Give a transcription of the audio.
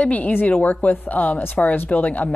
They'd be easy to work with as far as building a